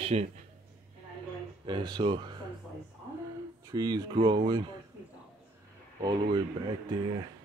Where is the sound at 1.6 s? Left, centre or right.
Centre.